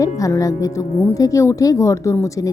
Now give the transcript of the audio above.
ভালো লাগবে। তো ঘুম থেকে উঠে ঘর দোর মুছে।